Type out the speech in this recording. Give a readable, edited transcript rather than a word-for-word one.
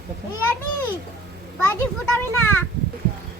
রিয়ানি, বাজি ফুটাবি না।